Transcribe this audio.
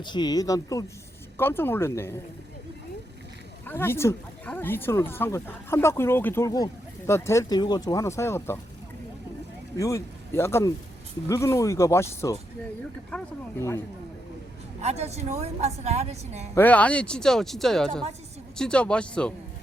그렇지. 난 또 깜짝 놀랐네. 2,000원 산 거. 한 바퀴 이렇게 돌고 나 될 때 이거 좀 하나 사야겠다. 이거 약간 늙은 오이가 맛있어. 예, 이렇게 팔아서 먹는 게 맛있는 거예요. 아저씨는 오이 맛을 알으시네. 왜 아니 진짜 진짜야. 진짜 맛있시고. 진짜 맛있어.